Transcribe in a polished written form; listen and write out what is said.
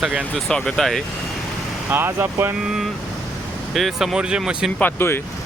सगळ्यांचं स्वागत आहे. आज आपण हे समोर जे मशीन पाहतोय.